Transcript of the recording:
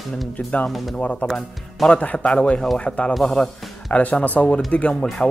من قدام ومن ورا. طبعا مرات أحط على وجهه واحط على ظهره علشان أصور الدقم.